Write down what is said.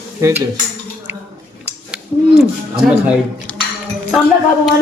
সেই টেস্ট। আমরা খাই। আমরা খাবো মানে।